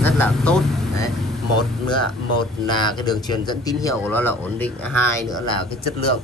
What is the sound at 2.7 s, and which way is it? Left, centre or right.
Speech, centre.